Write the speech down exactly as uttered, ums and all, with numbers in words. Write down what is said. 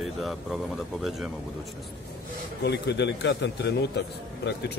I da probamo da pobeđujemo u budućnosti. Koliko je delikatan trenutak praktično.